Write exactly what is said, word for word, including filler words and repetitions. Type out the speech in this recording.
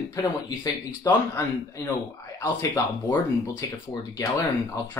Put in what you think needs done, and you know, I'll take that on board, and we'll take it forward together, and I'll try.